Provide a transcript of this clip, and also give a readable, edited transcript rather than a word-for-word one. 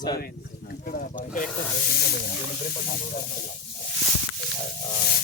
ఇక్కడ.